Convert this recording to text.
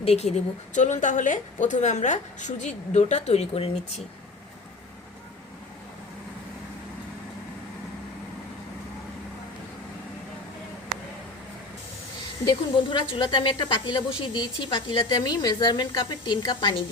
দেখিয়ে দেবো। চলুন তাহলে প্রথমে আমরা সুজির ডোটা তৈরি করে নিচ্ছি। দেখুন বন্ধুরা, চুলাতে আমি একটা পাতিলা বসিয়ে দিয়েছি। পাতিলাতে আমি মেজারমেন্ট কাপের 3 কাপ পানি।